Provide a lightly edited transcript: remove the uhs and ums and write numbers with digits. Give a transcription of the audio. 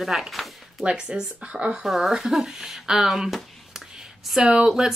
The back. Lex is her. So let's